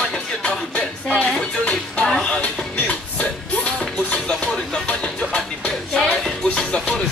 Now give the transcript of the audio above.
10. 10.